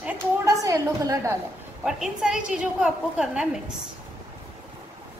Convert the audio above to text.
मैंने थोड़ा सा येलो कलर डाला और इन सारी चीज़ों को आपको करना है मिक्स।